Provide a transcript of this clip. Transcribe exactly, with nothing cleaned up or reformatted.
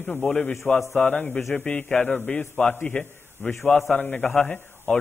में बोले Vishwas Sarang, B J P cadre based party है, विश्वास सारंग ने कहा है। और।